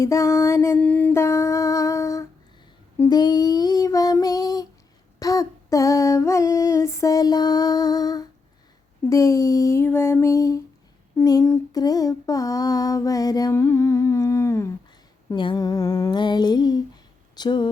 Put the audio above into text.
സച്ചിദാനന്ദ ദൈവമേ ഭക്തവത്സല, ദൈവമേ നിൻ കൃപാവരം ഞങ്ങളിൽ.